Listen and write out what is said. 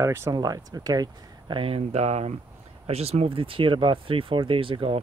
Direct sunlight, okay? And I just moved it here about 3-4 days ago.